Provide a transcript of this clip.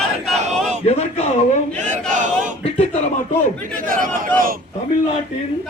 எதற்காகவும் விட்டுத் தர மாட்டோம். தமிழ்நாட்டின்.